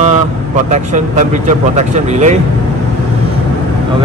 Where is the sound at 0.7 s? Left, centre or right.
Right.